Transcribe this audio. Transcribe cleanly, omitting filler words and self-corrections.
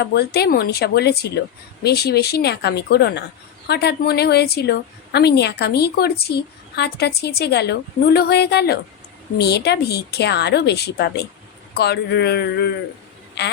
বলতে মনীষা বলেছিল, বেশি বেশি ন্যাকামি করো না। হঠাৎ মনে হয়েছিল আমি ন্যাকামিই করছি। হাতটা ছেঁচে গেল, নুলো হয়ে গেল। মেয়েটা ভিক্ষে আরও বেশি পাবে। কর।